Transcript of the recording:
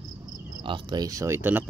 Okay, so ito na po.